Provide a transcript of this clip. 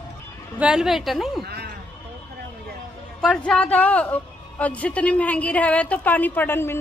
Velvet है नहीं, पर ज्यादा जितनी महंगी रहे तो पानी पड़न में।